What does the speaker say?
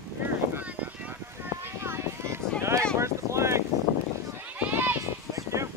Guys, where's the planks? Thank you.